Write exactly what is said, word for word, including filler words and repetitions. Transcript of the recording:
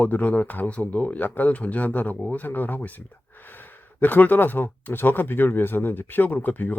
늘어날 가능성도 약간은 존재한다라고 생각을 하고 있습니다. 근데 그걸 떠나서 정확한 비교를 위해서는 이제 peer group과 비교가.